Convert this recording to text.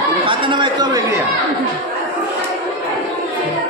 खाताना माहिती चव वेगळी आहे.